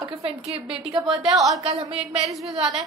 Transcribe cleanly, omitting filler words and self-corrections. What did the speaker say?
Friend की बेटी का बर्थडे है और कल हमें एक मैरिज में जाना है।